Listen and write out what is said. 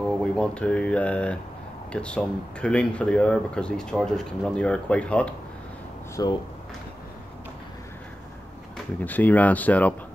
We want to get some cooling for the air because these chargers can run the air quite hot. So we can see Ryan set up.